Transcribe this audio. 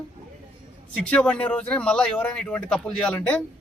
శిక్ష పడిన రోజునే మళ్ళీ ఎవరైనా ఇటువంటి తప్పులు చేయాలంటే.